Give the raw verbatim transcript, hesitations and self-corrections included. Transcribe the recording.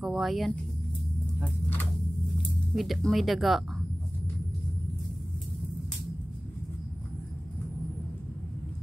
Kawayan. May, may daga.